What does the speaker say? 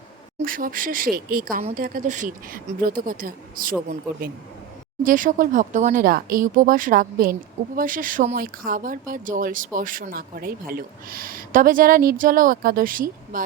সবশেষে এই কামদা একাদশীর ব্রতকথা শ্রবণ করবেন। যে সকল ভক্তগণেরা এই উপবাস রাখবেন, উপবাসের সময় খাবার বা জল স্পর্শ না করাই ভালো। তবে যারা নির্জলা একাদশী বা